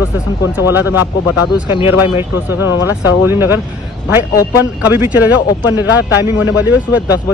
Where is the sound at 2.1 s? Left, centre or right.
Centre.